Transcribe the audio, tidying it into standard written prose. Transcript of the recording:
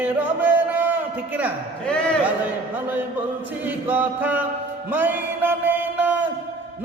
রবে না, ঠিক না? ভালোই ভালোই বলছি কথা, মাইনা নে না।